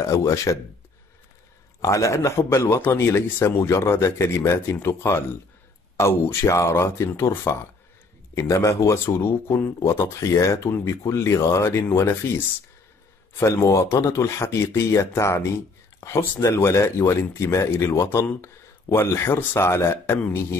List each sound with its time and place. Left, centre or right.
0.0 s speech: left
1.8 s speech: left
13.6 s speech: left